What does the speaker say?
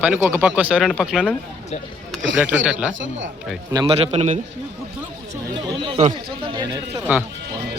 పనికి ఒక పక్క వస్తారు, రెండు పక్కల. ఇప్పుడు ఎట్లుంటే అట్లా. రైట్. నెంబర్ చెప్పండి మీది.